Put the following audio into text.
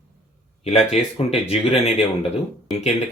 ఇలా చేసుకుంటే జిగురు అనేది ఉండదు. ఇంకెందుకు.